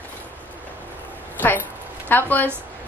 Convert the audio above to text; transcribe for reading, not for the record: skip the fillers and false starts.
Okay. Tapos,